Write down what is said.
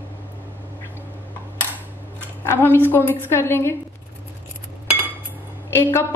अब हम इसको मिक्स कर लेंगे। 1 कप।